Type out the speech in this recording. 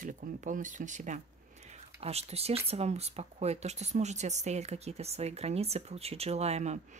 Целиком и полностью на себя. А что сердце вам успокоит, то, что сможете отстоять какие-то свои границы, получить желаемое.